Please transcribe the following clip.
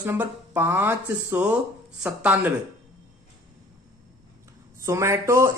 Number 597, somato